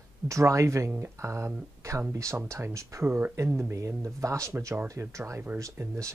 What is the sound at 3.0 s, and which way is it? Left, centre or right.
Speech, right.